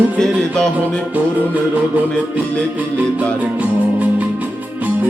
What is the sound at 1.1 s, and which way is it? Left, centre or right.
Music, centre.